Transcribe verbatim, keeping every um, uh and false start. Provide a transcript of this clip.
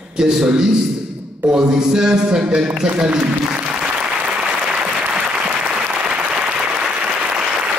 Και σολίστ ο Οδυσσέας Τσακαλίδης.